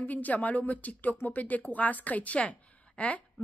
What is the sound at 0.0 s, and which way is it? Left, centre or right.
Speech, left.